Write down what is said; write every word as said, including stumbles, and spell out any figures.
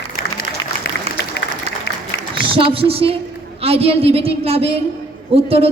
সবশেষে ideal debating ক্লাবের উত্তর।